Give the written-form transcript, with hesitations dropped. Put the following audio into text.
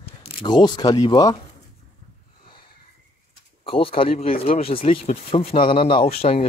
Großkaliber. Großkalibriges römisches Licht mit 5 nacheinander aufsteigenden